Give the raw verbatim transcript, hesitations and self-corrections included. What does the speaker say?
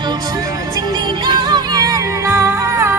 纯净的高原啊。